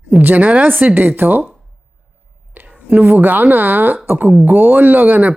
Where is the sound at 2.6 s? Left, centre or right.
Right.